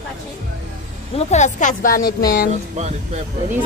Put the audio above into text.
Look at that Scotch bonnet, man. Scotch bonnet pepper. These